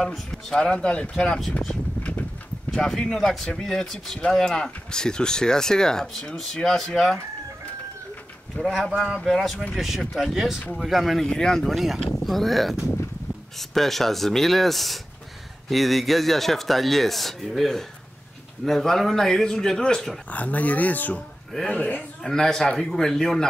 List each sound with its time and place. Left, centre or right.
0.1 s speech: centre
2.7 s speech: centre
8.7 s a man's voice: centre
11.2 s a man's voice: centre
20.2 s speech: left
22.2 s speech: centre